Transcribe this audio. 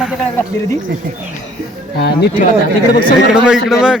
घातली रे ती. हा, नीट ठेवा. तिकडे बघ. इकडे बघ, इकडे बघ.